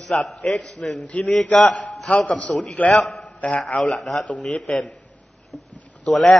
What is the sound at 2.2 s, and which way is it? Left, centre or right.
Speech, left.